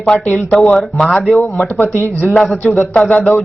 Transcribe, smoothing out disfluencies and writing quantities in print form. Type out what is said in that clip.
पाटील तवर, महादेव मठपती, जिल्हा सचिव दत्ता जाधव.